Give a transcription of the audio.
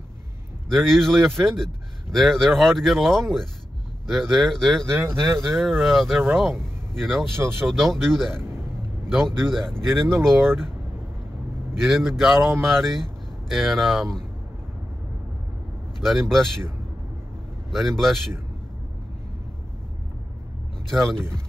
They're easily offended. They're hard to get along with. They're wrong, you know. So don't do that. Don't do that. Get in the Lord. Get in the God Almighty, and let Him bless you. Let Him bless you. I'm telling you.